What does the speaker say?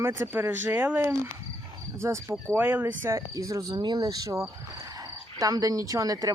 Ми це пережили, заспокоїлися і зрозуміли, що там, де нічого не треба.